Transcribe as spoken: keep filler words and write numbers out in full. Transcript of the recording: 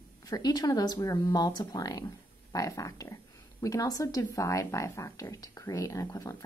For each one of those, we were multiplying by a factor. We can also divide by a factor to create an equivalent fraction.